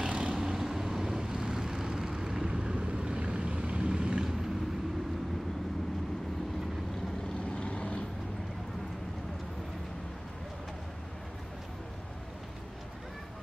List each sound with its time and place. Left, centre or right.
0.0 s vehicle: right
0.4 s vehicle: centre
7.5 s vehicle: left